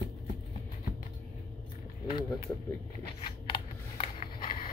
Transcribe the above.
Ooh, that's a big piece.